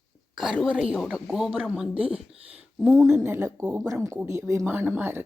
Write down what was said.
கருவறையோட கோபுரம் 3 நில கோபுரம் கூடிய விமானமாக.